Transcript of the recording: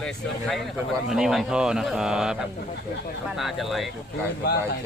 วันนี้วันพ่อนะครับ น้ำตาจะไหล สุขกายสบาย